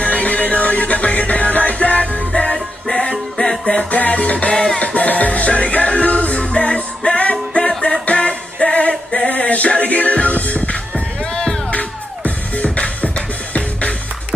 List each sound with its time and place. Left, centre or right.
0.0 s music: left
3.9 s music: left
12.5 s music: left